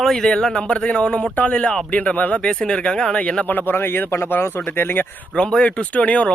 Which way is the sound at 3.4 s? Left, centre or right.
Left.